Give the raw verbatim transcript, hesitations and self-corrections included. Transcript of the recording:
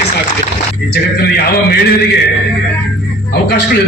ಸಾಧ್ಯ. ಈ ಜಗತ್ತಿನಲ್ಲಿ ಯಾವ ಮಹಿಳೆಯರಿಗೆ ಅವಕಾಶಗಳು.